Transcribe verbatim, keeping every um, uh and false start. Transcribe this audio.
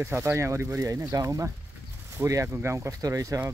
छ त यहाँ वरिपरि होइन, गाउँमा कोरियाको गाउँ कस्तो रहेछ।